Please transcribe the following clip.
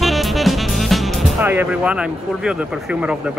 Hi everyone, I'm Fulvio, the perfumer of the